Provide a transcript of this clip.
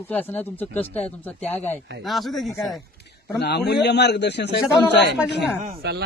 असं नाही, तुमचं कष्ट आहे, तुमचा त्याग आहे. नाही, असू दे की काय. पण अमूल्य मार्गदर्शन साहेब तुमचं आहे. पाहिजे ना. सल्ला.